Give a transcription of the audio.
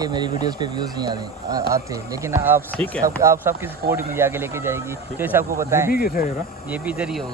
मेरी वीडियोस पे व्यूज़ नहीं आते, लेकिन आप सबकी सपोर्ट मुझे आगे लेके जाएगी। तो सबको बताएं ये भी इधर ही होगा।